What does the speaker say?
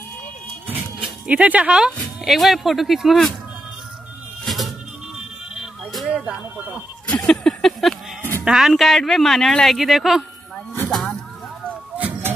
इधर चाहो एक बार फोटो खींचू। हाँ धान काट में मानने लगी देखो।